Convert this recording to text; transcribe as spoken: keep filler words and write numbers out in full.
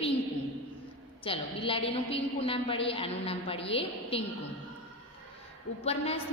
પિંકુ. ચાલો, બિલાડીનું પિંકુ નામ પાડીએ, આનું નામ પાડીએ ટિંકુ. ઉપરના.